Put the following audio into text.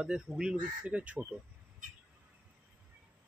আমাদের হুগলি নদীর থেকে ছোট।